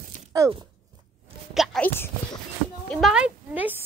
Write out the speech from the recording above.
Oh, guys, you might miss.